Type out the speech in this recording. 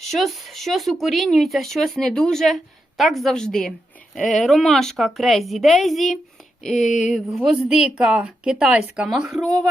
Щось укорінюється, щось не дуже, так завжди. Ромашка Крезі Дейзі, гвоздика китайська махрова.